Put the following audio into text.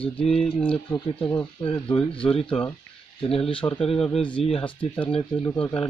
যদি প্ৰকৃতভাৱে জড়িত, তেনেহ'লে চৰকাৰীভাৱে যি শাস্তি তাৰমানে তেওঁলোকৰ কাৰণে।